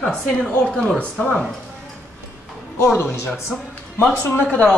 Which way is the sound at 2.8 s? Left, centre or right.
Left.